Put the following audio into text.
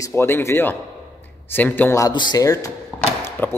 Vocês podem ver, ó, sempre tem um lado certo para